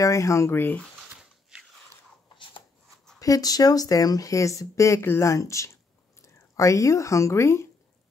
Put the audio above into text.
Very hungry. Pete shows them his big lunch. Are you hungry?